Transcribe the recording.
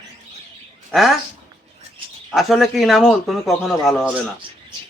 হ্যাঁ, আসলে কি ইনামুল, তুমি কখনো ভালো হবে না।